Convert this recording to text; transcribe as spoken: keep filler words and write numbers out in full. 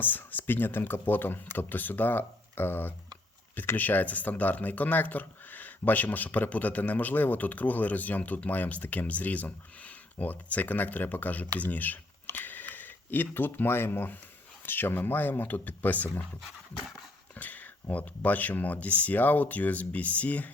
З піднятим капотом. Тобто сюди е, підключається стандартний конектор. Бачимо, що перепутати неможливо. Тут круглий розйом, тут маємо з таким зрізом. От, цей конектор я покажу пізніше. І тут маємо, що ми маємо? Тут підписано. От, бачимо D C out, U S B-C.